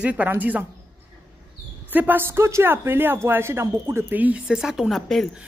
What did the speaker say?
Pendant 10 ans. C'est parce que tu es appelé à voyager dans beaucoup de pays. C'est ça ton appel.